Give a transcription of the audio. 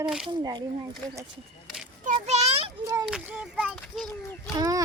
હતો ને ગાડીમાં એટલે પછી. હા.